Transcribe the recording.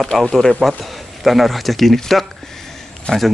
Auto repot, kita naruh aja gini, dak, langsung.